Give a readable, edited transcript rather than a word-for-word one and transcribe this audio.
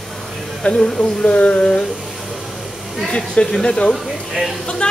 En hoe bent u net open? Vandaag.